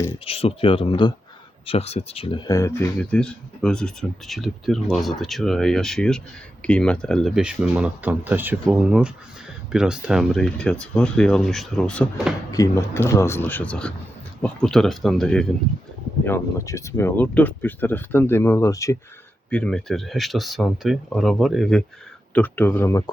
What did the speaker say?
2 sot yarımda şəxsi tikili həyət evidir. Özü üçün tikilibdir. Hal-hazırda kirayə yaşayır. Qiymət 55 min manatdan təklif olunur. Biraz təmirə ehtiyacı var. Real müştəri olsa qiymətdə razılaşacaq. Bax bu tərəfdən də evin yanına keçmək olur. Dörd bir tərəfdən demək olar ki, 1 metr 80 santı ara var. Evi dörd dövrəmə.